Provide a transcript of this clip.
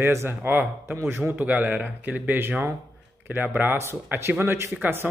Beleza? Ó, tamo junto, galera. Aquele beijão, aquele abraço. Ativa a notificação.